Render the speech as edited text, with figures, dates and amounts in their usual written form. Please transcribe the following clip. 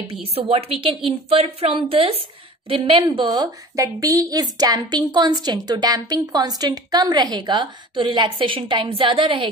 B. So what we can infer from this? Remember that B is damping constant. तो damping constant कम रहेगा तो relaxation time ज्यादा रहेगा।